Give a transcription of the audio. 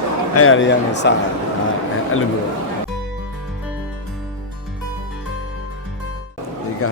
အဲ့ရတွေကနေစတာအဲ့လိုမျိုးဒီက။